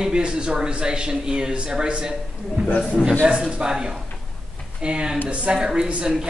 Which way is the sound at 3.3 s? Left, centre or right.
Right.